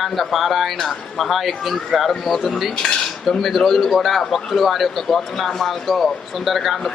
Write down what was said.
పారాయణ మహాయజ్ఞం ప్రారంభమవుతుంది. 9 రోజులు కూడా భక్తులు వారి యొక్క గోత్రనామాలతో సుందరకాండ.